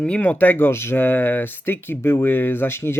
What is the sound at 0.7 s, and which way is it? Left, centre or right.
Speech, left.